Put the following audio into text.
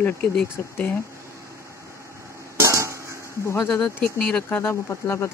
पलट के देख सकते हैं। बहुत ज़्यादा थिक नहीं रखा था, वो पतला पतला।